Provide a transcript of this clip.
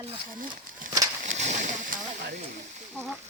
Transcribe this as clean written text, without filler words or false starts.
पाणी माझ्या हातावर.